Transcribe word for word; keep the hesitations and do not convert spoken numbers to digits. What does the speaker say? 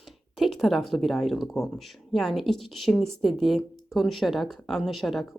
Tek taraflı bir ayrılık olmuş. Yani iki kişinin istediği konuşarak, anlaşarak.